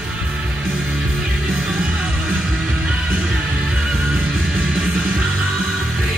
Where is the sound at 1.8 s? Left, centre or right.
Centre.